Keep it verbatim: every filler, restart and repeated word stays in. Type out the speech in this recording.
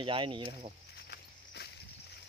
ย้ายหนีนะครับผม